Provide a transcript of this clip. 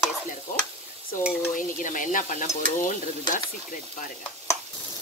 டேஸ்ட்டில் இருக்கும். ஸோ இன்றைக்கி நம்ம என்ன பண்ண போகிறோன்றது தான் சீக்ரெட் பாருங்கள்.